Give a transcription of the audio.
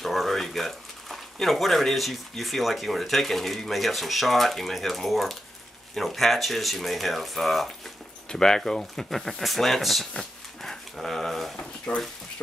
Starter, you got, you know, whatever it is you feel like you want to take in here. You may have some shot, you may have more, you know, patches, you may have tobacco, flints,